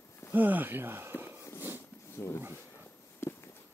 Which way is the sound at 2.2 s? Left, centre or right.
Left.